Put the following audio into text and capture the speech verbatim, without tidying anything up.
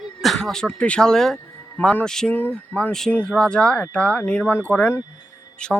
আটষট্টি সালে মানসিং মানসিং রাজা এটা নির্মাণ করেন।